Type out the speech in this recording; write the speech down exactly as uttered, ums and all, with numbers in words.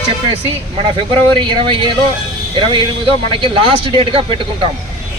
చెప్పేసి మన ఫిబ్రవరి ఇరవై ఏడో ఇరవై ఎనిమిదో మనకి లాస్ట్ డేట్గా పెట్టుకుంటాం.